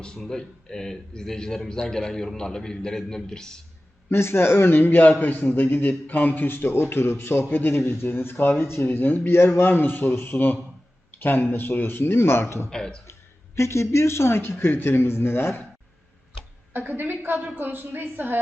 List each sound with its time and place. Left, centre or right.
0.2 s a man's voice: centre
4.1 s speech: left
12.7 s a man's voice: centre
13.6 s a man's voice: left
16.7 s a woman's voice: right